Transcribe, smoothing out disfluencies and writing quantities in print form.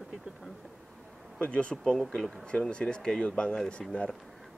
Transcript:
Sustituto, no sé. Pues yo supongo que lo que quisieron decir es que ellos van a designar.